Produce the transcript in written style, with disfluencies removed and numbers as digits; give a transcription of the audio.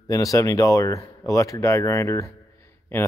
Then a $70 electric die grinder and a